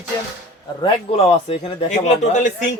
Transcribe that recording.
Kitchen rack গুলাও আছে এখানে দেখাবো আমরা। এগুলো টোটালি সিঙ্ক।